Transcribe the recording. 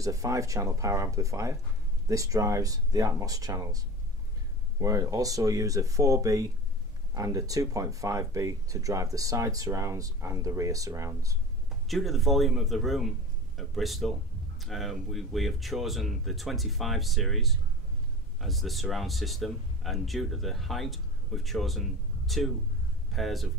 A 5-channel power amplifier. This drives the Atmos channels. We also use a 4B and a 2.5B to drive the side surrounds and the rear surrounds. Due to the volume of the room at Bristol, we have chosen the 25 series as the surround system, and due to the height we've chosen two pairs of